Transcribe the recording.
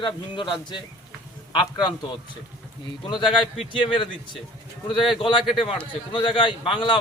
ভিন্ন রাজ্যে আক্রান্ত হচ্ছে, কোনো জায়গায় পিটিয়ে মেরে দিচ্ছে, কোনো জায়গায় গলা কেটে মারছে, কোনো জায়গায় বাংলা।